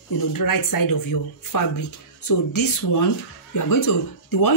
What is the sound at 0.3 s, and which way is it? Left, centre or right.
A woman's voice, left.